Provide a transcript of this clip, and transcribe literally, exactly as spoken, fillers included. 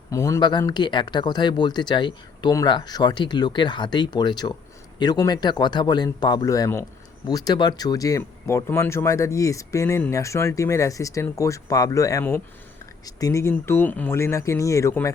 মোহনবাগানকে একটা কথাই বলতে চাই, তোমরা সঠিক লোকের হাতেই পড়েছ। এরকম একটা কথা বলেন পাবলো অ্যামো। বুঝতে পারছো যে বর্তমান সময় দাঁড়িয়ে স্পেনের ন্যাশনাল টিমের অ্যাসিস্ট্যান্ট কোচ পাবলো অ্যামো, তিনি কিন্তু মলিনাকে নিয়ে এরকম।